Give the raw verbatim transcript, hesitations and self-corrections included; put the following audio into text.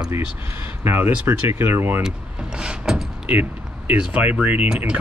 These. Now this particular one, it is vibrating and